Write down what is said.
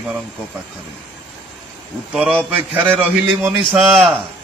ମାନଙ୍କ ପାଖରେ। ଉତ୍ତର ଅପେକ୍ଷାରେ ରହିଲି ମନୀଷା।